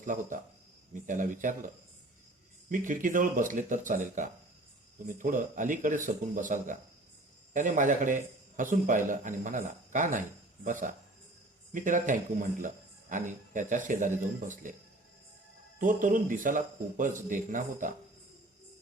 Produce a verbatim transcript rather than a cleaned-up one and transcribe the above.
होता. मी त्याला विचारलं, "मी खिडकीजवळ बसले तर चालेल का? तुम्ही थोडं अलीकडे सरकून बसाल का?" त्याने माझ्याकडे हसून पाहिलं आणि म्हणाला, "का नाही, बसा." मी त्याला thank you म्हटलं आणि त्याच्या शेजारी जाऊन बसले. तो तरुण दिसायला खूपच देखणा होता.